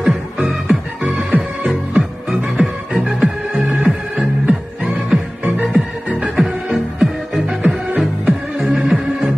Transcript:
(no speech)